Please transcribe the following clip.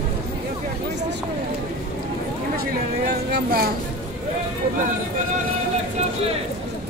יופי, אמא שלי גם.